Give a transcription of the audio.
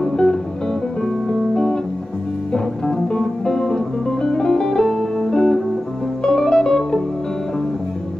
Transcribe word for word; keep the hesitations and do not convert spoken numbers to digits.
(no speech)